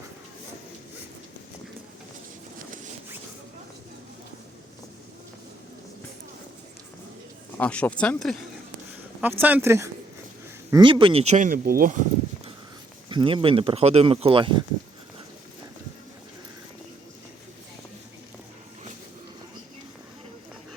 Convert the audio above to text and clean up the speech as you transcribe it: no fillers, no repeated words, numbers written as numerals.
А що в центрі? А в центрі ніби нічого й не було. Ніби й не приходив Миколай.